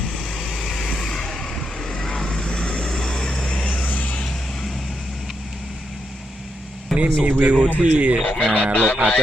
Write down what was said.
นี่มีวิวที่ หลบอาจจะ